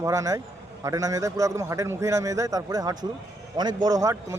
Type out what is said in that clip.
ভাড়া নেয়, হাটে নামিয়ে দেয়, পুরো একদম হাটের মুখেই নামিয়ে দেয়। তারপরে হাট শুরু। অনেক বড় হাট। তোমাদের।